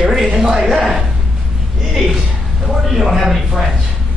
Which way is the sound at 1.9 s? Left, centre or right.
Centre.